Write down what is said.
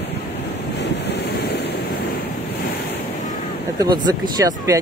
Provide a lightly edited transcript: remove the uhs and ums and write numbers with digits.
Это вот за сейчас 5.